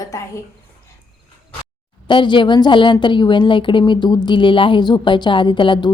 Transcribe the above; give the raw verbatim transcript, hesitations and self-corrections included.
आहे. तर जेवण झाल्यानंतर युएनला इकडे मी दूध दिलेलं आहे. झोपायच्या आधी त्याला दूध.